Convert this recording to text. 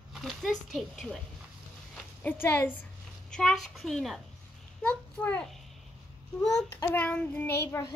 With this tape to it. It says, trash cleanup. Look around the neighborhood.